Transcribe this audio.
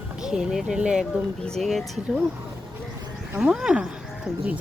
খেলে টেলে একদম ভিজে গেছিলো। আমা তুমি।